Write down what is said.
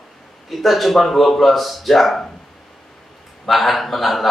Kita cuma 12 jam menahan.